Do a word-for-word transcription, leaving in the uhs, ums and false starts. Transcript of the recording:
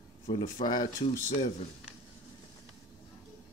From the five two seven.